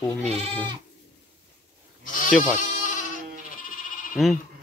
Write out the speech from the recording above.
Cu mine. Ce faci?